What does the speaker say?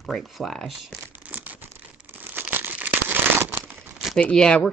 Break Flash. But yeah, we're